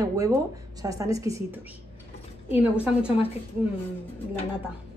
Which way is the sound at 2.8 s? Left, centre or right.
Centre.